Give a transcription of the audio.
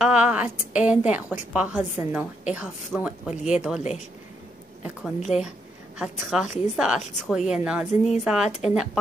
T'áá át'éé ńt'éé' hoł baa hózingo éí fluent wolyée dooleeł. Áko ńléí hataałii ałtso yee naazíníí át'éé